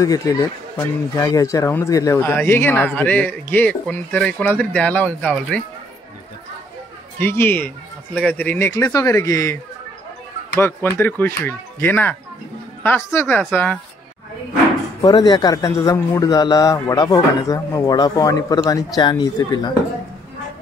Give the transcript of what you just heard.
घेतलेले आहेत, पण ह्या घ्यायच्या राहूनच घेतल्या होत्या. हे घे ना. आज अरे घे, कोणतरी कोणाला तरी द्यायला गावल रे. घे की, असलं काहीतरी नेकलेस वगैरे घे, बघ कोणतरी खुश होईल. घे ना, असतो का असा. परत या कार्ट्यांचा मूड झाला वडापाव खाण्याचा, मग वडापाव आणि परत आणि चहा आणि इथे पिला.